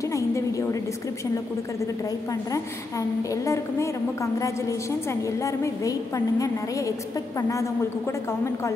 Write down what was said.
நான் இந்த வீடியோவோட டிஸ்கிரிப்ஷனில் கொடுக்கறதுக்கு ட்ரை பண்ணுறேன். அண்ட் எல்லாருக்குமே ரொம்ப கங்க்ராச்சுலேஷன்ஸ். அண்ட் எல்லாருமே வெயிட் பண்ணுங்கள். நிறைய எக்ஸ்பெக்ட் பண்ணாதவங்களுக்கு கூட கவர்மெண்ட் காலேஜ்.